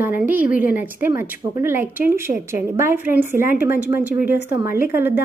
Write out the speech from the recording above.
ఈ వీడియో నచ్చితే మర్చిపోకుండా లైక్ చేయండి, షేర్ చేయండి. బాయ్ ఫ్రెండ్స్, ఇలాంటి మంచి మంచి వీడియోస్తో మళ్ళీ కలుద్దాం.